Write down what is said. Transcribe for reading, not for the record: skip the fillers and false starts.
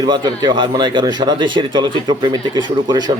নির্বাচনকেও হার মানায়, কারণ সারা দেশের চলচ্চিত্র প্রেমী থেকে শুরু করে।